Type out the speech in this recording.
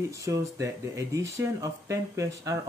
It shows that the addition of 10 pHR